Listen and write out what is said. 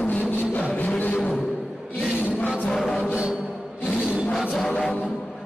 Mi nígbà rere o, kí n má tọrọ jẹ, kí n má tọrọ mu.